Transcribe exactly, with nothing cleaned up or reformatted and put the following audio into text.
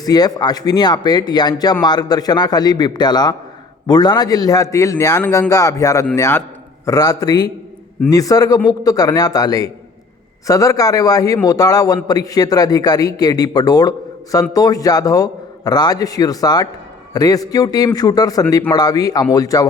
C F Ashwini Apet यांच्या मार्गदर्शनाखाली बिबट्याला बुलढाणा जिल्ह्यातील ज्ञानगंगा अभयारण्यात रात्री निसर्गमुक्त करण्यात आले. सदर कार्यवाही मोताळा वनपरिक्षेत्र अधिकारी के D Padol, Santosh Jadhav, Raj Shirsat, rescue team shooter Sandeep Madavi, Amol Chavan.